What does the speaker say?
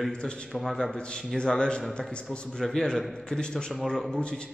Jeżeli ktoś ci pomaga być niezależnym w taki sposób, że wie, że kiedyś to się może obrócić.